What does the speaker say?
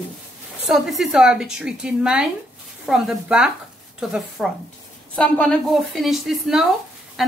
So this is how I'll be treating mine from the back to the front. So I'm gonna go finish this now, and